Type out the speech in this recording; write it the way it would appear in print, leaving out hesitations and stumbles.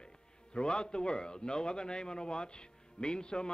Throughout the world, no other name on a watch means so much.